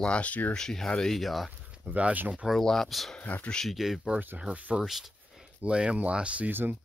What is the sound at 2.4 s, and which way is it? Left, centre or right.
Speech, centre.